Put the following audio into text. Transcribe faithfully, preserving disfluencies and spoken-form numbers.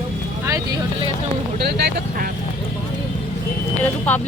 আরে যে হোটেলে গেছিলাম ওই হোটেলটাই তো খারাপ। এরকম পাবলিক।